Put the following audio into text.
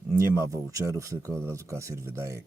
Nie ma voucherów, tylko od razu kasjer wydaje.